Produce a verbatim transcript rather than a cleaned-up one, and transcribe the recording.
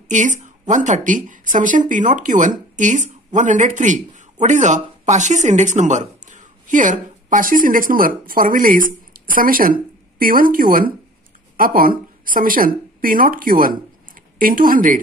Is one thirty, summation P naught Q one is one hundred three. What is the Paasche's index number? Here Paasche's index number formula is summation P one Q one upon summation P naught Q one into hundred.